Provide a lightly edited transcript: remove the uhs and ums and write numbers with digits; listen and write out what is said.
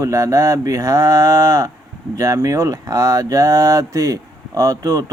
লানা বিহা জামিউল হাজাতি।